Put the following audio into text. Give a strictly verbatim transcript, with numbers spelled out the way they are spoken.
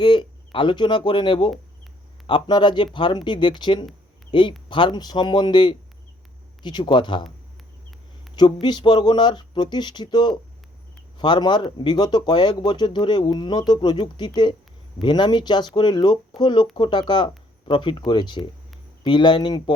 আলোচনা করে নেব আপনারা যে ফার্মটি দেখছেন এই ফার্ম সম্বন্ধে কিছু কথা। চব্বিশ পরগনার প্রতিষ্ঠিত ফার্মার বিগত কয়েক বছর ধরে উন্নত প্রযুক্তিতে ভেনামি চাষ করে লক্ষ লক্ষ টাকা প্রফিট করেছে। P lining.